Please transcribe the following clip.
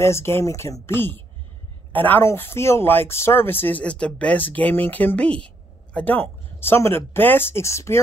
Best gaming can be. And I don't feel like services is the best gaming can be. I don't. Some of the best experience.